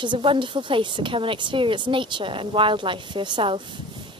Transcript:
Is a wonderful place to come and experience nature and wildlife for yourself.